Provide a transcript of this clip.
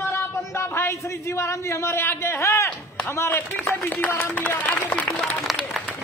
हमारा बंदा भाई श्री जीवाराम जी हमारे आगे है, हमारे पीछे भी जीवाराम जी और आगे भी जीवाराम जी है।